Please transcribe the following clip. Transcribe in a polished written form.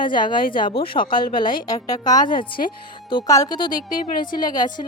জায়গায় যাব সকালবেলায়, একটা কাজ আছে। তো কালকে তো দেখতেই পেরেছিলে গেছিলাম।